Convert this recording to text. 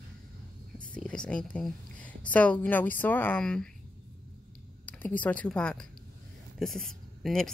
Let's see if there's anything. So, you know, we saw, I think we saw Tupac. This is Nipsey.